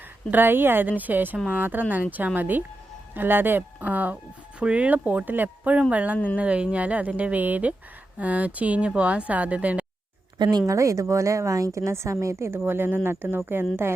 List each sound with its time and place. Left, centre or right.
0.3 s speech: right
10.8 s a woman's voice: right